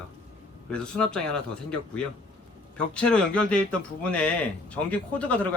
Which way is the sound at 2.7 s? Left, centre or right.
Centre.